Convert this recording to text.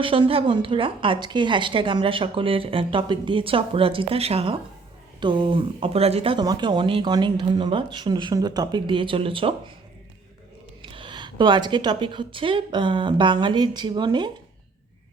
সন্ধ্যা বন্ধুরা, আজকে হ্যাশট্যাগ আমরা সকলের টপিক দিয়েছে অপরাজিতা সাহা। তো অপরাজিতা, তোমাকে অনেক অনেক ধন্যবাদ, সুন্দর সুন্দর টপিক দিয়ে চলেছ। তো আজকে টপিক হচ্ছে বাঙালির জীবনে।